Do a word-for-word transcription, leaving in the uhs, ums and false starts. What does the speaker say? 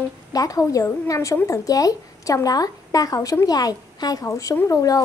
Đã thu giữ năm súng tự chế, trong đó ba khẩu súng dài, hai khẩu súng rulo.